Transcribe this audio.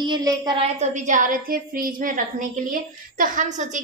ये लेकर आए तो अभी जा रहे थे फ्रिज में रखने के लिए, तो हम सोचे।